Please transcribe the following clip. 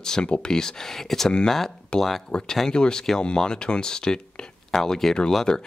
Simple piece. It's a matte black rectangular scale monotone stitch alligator leather.